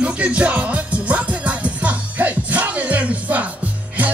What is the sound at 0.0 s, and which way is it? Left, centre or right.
Music, right.